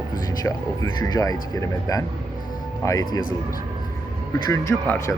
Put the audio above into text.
33. Ayet-i kerimeden ayeti yazılıdır. Üçüncü parçada.